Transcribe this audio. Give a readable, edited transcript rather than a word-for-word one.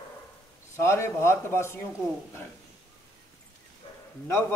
सारे भारतवासियों को नव।